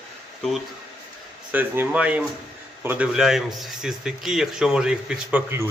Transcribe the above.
Тут все знімаємо, продивляємось всі стики, якщо, може, їх підшпаклюємо.